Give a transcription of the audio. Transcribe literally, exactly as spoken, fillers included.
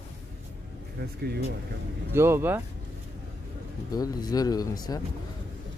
Kraska yo'q aka. Yo'q ba? Bo'ldi, zo'r bo'lmasa.